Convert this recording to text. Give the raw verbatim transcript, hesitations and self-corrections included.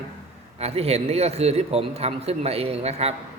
ที่เห็นนี่ก็คือที่ผมทำขึ้นมาเองนะครับ